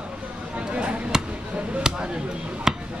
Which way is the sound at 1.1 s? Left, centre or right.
Centre.